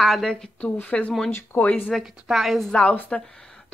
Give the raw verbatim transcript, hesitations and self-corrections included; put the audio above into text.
Que tu fez um monte de coisa, que tu tá exausta.